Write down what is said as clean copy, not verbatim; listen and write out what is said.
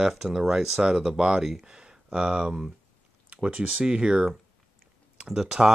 Left and the right side of the body. What you see here, the top.